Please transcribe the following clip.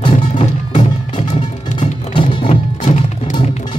(no speech)